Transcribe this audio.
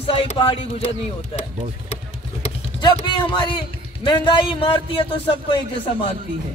ईसाई, पहाड़ी, गुजर नहीं होता है। जब भी हमारी महंगाई मारती है तो सबको एक जैसा मारती है।